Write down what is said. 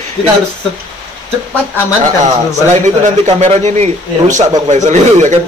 Kita harus cepat amankan. Selain itu nanti kameranya ini rusak Bang Faisal itu ya kan.